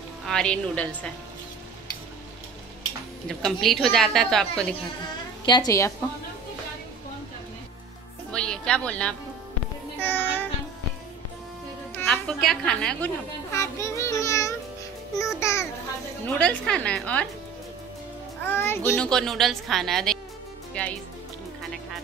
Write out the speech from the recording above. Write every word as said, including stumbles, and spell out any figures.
और ये नूडल्स है। जब कंप्लीट हो जाता है तो आपको दिखाता हूँ। क्या चाहिए आपको? बोलिए, क्या बोलना है आपको? आपको क्या खाना है गुन्नू? नूडल्स। नूडल्स खाना है। और गुन्नू को नूडल्स खाना है। गाइस हम खाना खा रहे।